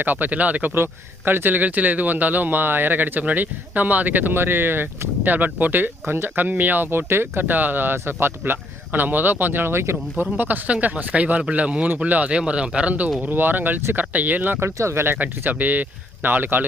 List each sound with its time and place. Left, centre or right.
0.0 s speech: right
0.7 s speech: right
6.9 s speech: right
10.3 s speech: right
10.7 s speech: right
12.3 s speech: right
13.2 s speech: right
14.6 s speech: right
15.2 s speech: right